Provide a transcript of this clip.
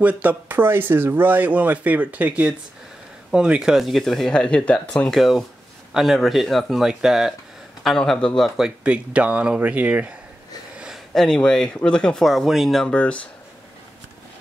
With The Price is Right, one of my favorite tickets. Only because you get to hit that Plinko. I never hit nothing like that. I don't have the luck like Big Don over here. Anyway, we're looking for our winning numbers.